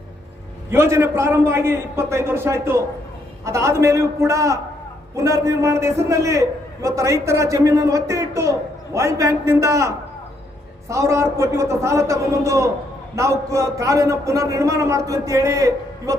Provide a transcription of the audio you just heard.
ಯೋಜನೆ ಪ್ರಾರಂಭ ಆಗಿ 25 ವರ್ಷ ಆಯ್ತು. ಅದಾದ ಮೇಲೆಯೂ ಕೂಡ ಪುನರ್ ನಿರ್ಮಾಣದ ಹೆಸರಿನಲ್ಲಿ ಇವತ್ತು ರೈತರ ಜಮೀನನ್ನು ಒತ್ತೆ ಇಟ್ಟು ವರ್ಲ್ಡ್ ಬ್ಯಾಂಕ್ನಿಂದ ಸಾವಿರಾರು ಕೋಟಿ ಇವತ್ತು ಸಾಲ ತಗೊಂಡ್ಬಂದು ನಾವು ಕಾಲುವೆನ ಪುನರ್ ನಿರ್ಮಾಣ ಮಾಡ್ತೀವಿ ಅಂತ ಹೇಳಿ ಇವತ್ತು.